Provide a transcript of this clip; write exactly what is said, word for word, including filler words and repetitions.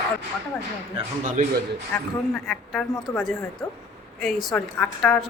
কটা বাজে? এখন ভালোই বাজে। এখন একটার মতো বাজে হয়তো, এই সরি আটটার।